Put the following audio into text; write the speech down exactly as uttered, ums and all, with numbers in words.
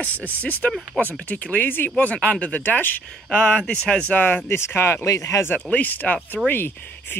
System. Wasn't particularly easy. It wasn't under the dash. Uh, this has uh, this car at least has at least uh, three.